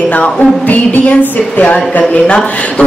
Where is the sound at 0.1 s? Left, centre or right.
Left.